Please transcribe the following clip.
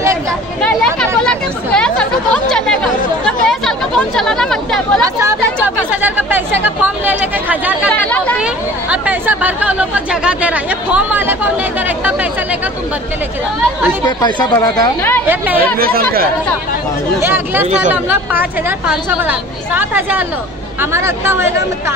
पहले का बोला कि गया साल का फॉर्म चलेगा, तो गया साल का फॉर्म चलाना मांगता है। बोला सब 24,000 का पैसे का फॉर्म ले लेके 1000 का कॉपी और पैसा भर कर उन लोग को जगह दे रहा है। ये फॉर्म वाले को नहीं दे रहा, इतना पैसा लेकर तुम भर के लेके जाओ। इस पे पैसा भरा था? ये अगले साल का है। ये अगले साल हम लोग 5,500 भरा, 7,000 लो, हमारा इतना होएगा।